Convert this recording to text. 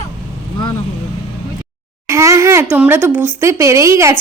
হ্যাঁ হ্যাঁ, তোমরা তো বুঝতে পেরেই গেছো।